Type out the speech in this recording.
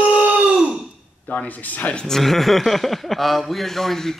Donnie's excited too. We are going to be